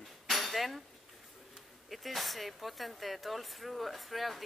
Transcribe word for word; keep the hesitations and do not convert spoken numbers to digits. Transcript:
And then it is important that all through throughout the